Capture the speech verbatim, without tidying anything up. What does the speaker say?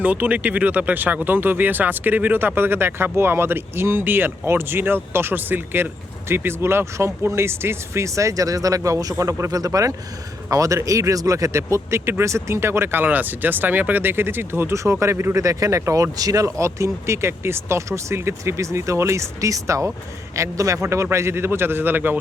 নতুন একটি ভিডিওতে আপনাকে স্বাগতম। তো ভিউয়ার্স, আজকের এই ভিডিওতে আপনাদেরকে দেখাবো আমাদের ইন্ডিয়ান অরিজিনাল তসর সিল্কের থ্রি পিসগুলো, সম্পূর্ণ stitch, free size. যারা যারা লাগবে অবশ্যই কন্ট্যাক্ট করে ফেলতে পারেন। আমাদের এই ড্রেসগুলোর ক্ষেত্রে প্রত্যেকটি ড্রেসের তিনটা করে কালার আছে। জাস্ট আমি আপনাকে দেখে দিচ্ছি, ধৈর্য সহকারে ভিডিওটি দেখেন। একটা অরিজিনাল অথেন্টিক একটি তসর সিল্কের থ্রি পিস নিতে হলে স্টিচটাও একদম অ্যাফোর্ডেবল প্রাইসে দিয়ে দেবো। যাদের যাদের লাগবে।